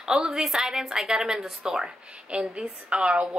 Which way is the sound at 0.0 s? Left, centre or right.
Centre.